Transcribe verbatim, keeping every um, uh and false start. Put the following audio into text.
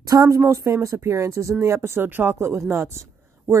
Tom's most famous appearance is in the episode Chocolate with Nuts, where